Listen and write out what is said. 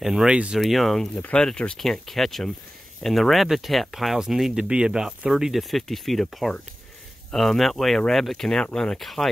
and raise their young. The predators can't catch them. And the Rabitat piles need to be about 30 to 50 feet apart. That way a rabbit can outrun a